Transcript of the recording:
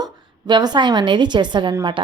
వ్యవసాయం అనేది చేస్తాడనమాట.